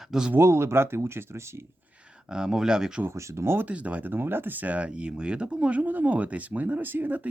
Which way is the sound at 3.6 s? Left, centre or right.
Right.